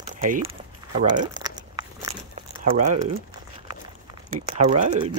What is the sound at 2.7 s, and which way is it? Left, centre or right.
Speech, right.